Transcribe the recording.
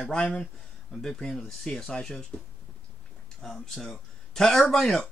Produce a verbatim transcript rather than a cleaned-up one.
Ryman. I'm a big fan of the C S I shows. Um, so, to everybody know,